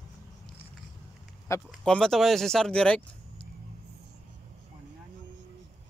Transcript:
Ay, kuwan ba to kayo si Sir Direk? Ano yan yung